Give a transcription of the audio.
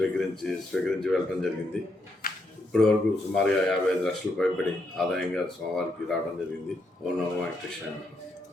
స్వీకరించి వెళ్ళడం జరిగింది. ఇప్పటి వరకు సుమారుగా 55 లక్షలు పైబడి ఆదాయంగా స్వామివారికి రావడం జరిగింది. ఓం నమో వెంకటేశాయ.